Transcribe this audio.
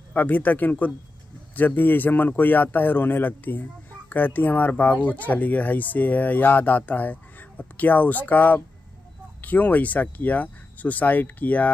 अभी तक इनको जब भी ऐसे मन कोई आता है रोने लगती हैं, कहती हैं हमारे बाबू चली गए, ऐसे है, याद आता है। अब क्या उसका क्यों ऐसा किया, सुसाइड किया।